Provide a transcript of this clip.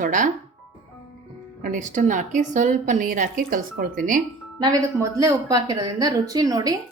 Soda ನೋಡಿ, ಇಷ್ಟನ್ನು ಹಾಕಿ ಸ್ವಲ್ಪ ನೀರು ಹಾಕಿ ಕಲಿಸ್ಕೊಳ್ತೀನಿ. ನಾವು ಇದಕ್ಕೆ ಮೊದಲೇ ಉಪ್ಪು ಹಾಕಿರೋದ್ರಿಂದ ರುಚಿ ನೋಡಿ.